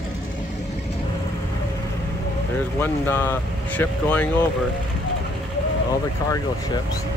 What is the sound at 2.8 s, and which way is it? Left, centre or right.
Speech, centre.